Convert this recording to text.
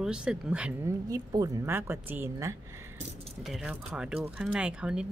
รู้สึกเหมือนญี่ปุ่นมากกว่าจีนนะ เดี๋ยวเราขอดูข้างในเขานิด